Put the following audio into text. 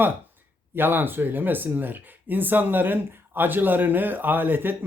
Yalan söylemesinler. İnsanların acılarını alet etmesinler.